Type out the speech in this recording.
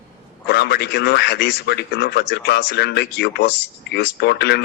ഖുർആൻ പഠിക്കുന്നു, ഹദീസ് പഠിക്കുന്നു, ഫജ്ർ ക്ലാസ്സിലുണ്ട്, ക്യൂ സ്പോട്ടിലുണ്ട്.